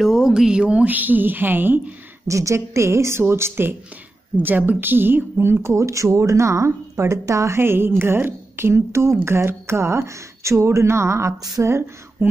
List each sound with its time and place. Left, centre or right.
0.0 s a woman's voice: centre; by 2.0 s right
2.2 s speech: right
4.4 s speech: right
11.6 s a sound: right